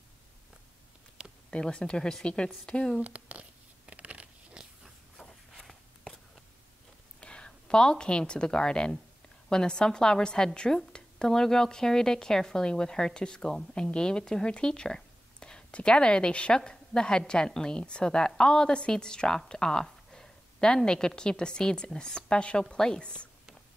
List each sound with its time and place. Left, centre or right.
1.5 s a woman's voice: centre
3.0 s speech: right
3.8 s crunch: right
5.1 s walk: centre
7.2 s a woman's voice: centre